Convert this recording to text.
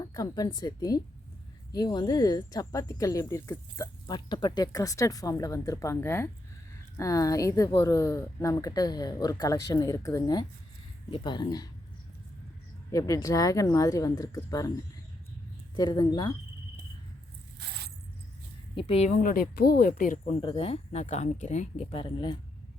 கம்பன் செத்தி. இவங்க வந்து சப்பாத்தி கல் எப்படி இருக்குது, பட்டை பட்டையாக க்ரஸ்டட் ஃபார்மில் வந்திருப்பாங்க. இது ஒரு நம்மக்கிட்ட ஒரு கலெக்ஷன் இருக்குதுங்க. இங்கே பாருங்கள், எப்படி ட்ராகன் மாதிரி வந்திருக்குது பாருங்கள், தெரியுதுங்களா? இப்போ இவங்களுடைய பூ எப்படி இருக்குன்றதை நான் காமிக்கிறேன். இங்கே பாருங்களேன்.